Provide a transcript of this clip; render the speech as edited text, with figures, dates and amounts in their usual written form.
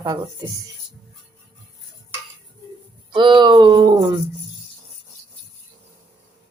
করতেছি। ও।